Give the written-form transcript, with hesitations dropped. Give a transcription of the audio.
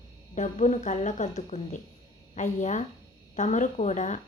డబ్బును కళ్ళకద్దుకుంది. అయ్యా, తమరు కూడా.